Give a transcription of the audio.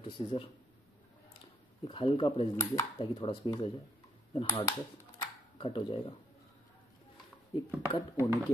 Scissor, एक हल्का press दीजिए ताकि थोड़ा स्पेस आ जाए, then hard press, cut हो जाएगा। ये कट होने के।